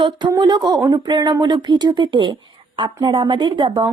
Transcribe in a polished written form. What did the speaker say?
তথ্যমূলক ও অনুপ্রেরণামূলক ভিডিও পেতে আপনারা আমাদের দ্য.